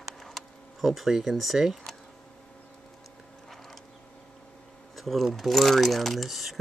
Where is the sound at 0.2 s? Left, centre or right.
Centre.